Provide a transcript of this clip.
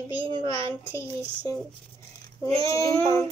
Rakibin bantı yesin. Rakibin bantı.